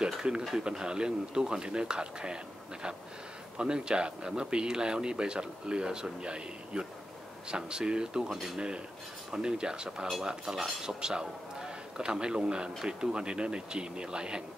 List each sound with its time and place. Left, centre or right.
0.0 s speech: right
10.2 s cutlery: centre
10.8 s a man's voice: centre